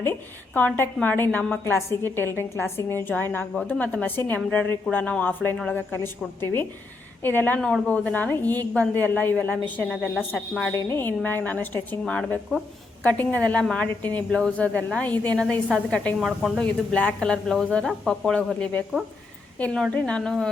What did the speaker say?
Contact ಮಾಡಿ ನಮ್ಮ ಕ್ಲಾಸಿಗೆ, ಟೇಲರಿಂಗ್ ಕ್ಲಾಸಿಗೆ ನೀವು ಜಾಯ್ನ್ ಆಗ್ಬೋದು. ಮತ್ತು ಮಷಿನ್ ಎಂಬ್ರಾಯ್ಡ್ರಿ ಕೂಡ ನಾವು ಆಫ್ಲೈನ್ ಒಳಗೆ ಕಲಿಸ್ಕೊಡ್ತೀವಿ. ಇದೆಲ್ಲ ನೋಡ್ಬೋದು. ನಾನು ಈಗ ಬಂದು ಎಲ್ಲ ಇವೆಲ್ಲ ಮಿಷನ್ ಅದೆಲ್ಲ ಸೆಟ್ ಮಾಡೀನಿ. ಇನ್ಮ್ಯಾಗ ನಾನು ಸ್ಟಿಚಿಂಗ್ ಮಾಡಬೇಕು. ಕಟಿಂಗ್ ಅದೆಲ್ಲ ಮಾಡಿಟ್ಟಿನಿ ಬ್ಲೌಸ್ ಅದೆಲ್ಲ. ಇದೇನದ ಈ ಸದ್ ಕಟಿಂಗ್ ಮಾಡಿಕೊಂಡು ಇದು ಬ್ಲ್ಯಾಕ್ ಕಲರ್ ಬ್ಲೌಸರ ಪಪ್ಪೊಳಗೆ ಹೊಲಿಬೇಕು. ಇಲ್ಲಿ ನೋಡಿರಿ ನಾನು.